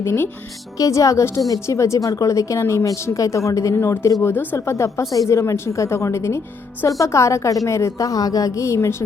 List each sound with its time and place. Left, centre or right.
0.8 s a woman's voice: left